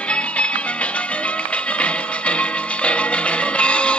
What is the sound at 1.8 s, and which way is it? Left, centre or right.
Music, left.